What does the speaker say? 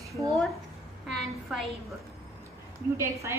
4 and 5. You take 5.